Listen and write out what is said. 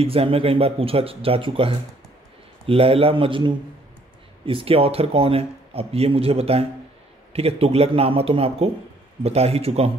Exam में कई बार पूछा जा चुका है। लैला मजनू, इसके ऑथर कौन है, आप ये मुझे बताएं, ठीक है। तुगलकनामा तो मैं आपको बता ही चुका हूँ।